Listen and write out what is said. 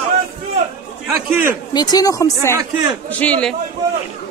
حكيم. 250. حكيم. gilet.